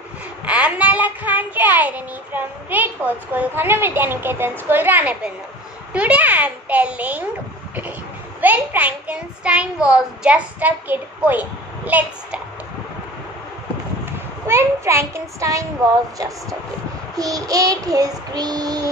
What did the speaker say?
I am Naila Khan Irony from Grade 4 School, Khana Vidya Niketan School, Ranebennur. Today I am telling When Frankenstein Was Just a Kid poem. Let's start. When Frankenstein was just a kid, he ate his green